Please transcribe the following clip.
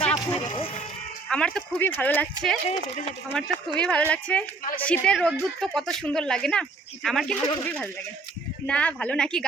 আমার তো খুবই ভালো লাগছে, আমার তো খুবই ভালো লাগছে। শীতের রোদ্দুর তো কত সুন্দর লাগে না, আমার কিন্তু খুবই ভালো লাগে। না ভালো নাকি।